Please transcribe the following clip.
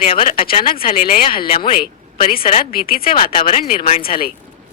अचानक झालेल्या या हल्ल्यामुळे परिसरात भीतीचे वातावरण निर्माण झाले.